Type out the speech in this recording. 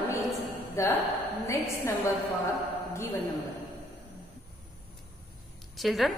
Means the next number for given number. Children,